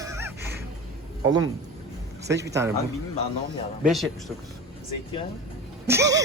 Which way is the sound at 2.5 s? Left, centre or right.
Centre.